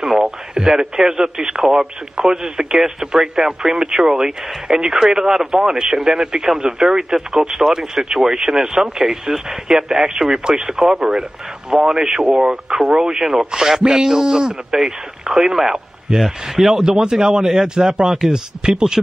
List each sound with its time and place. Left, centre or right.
0.0 s speech: centre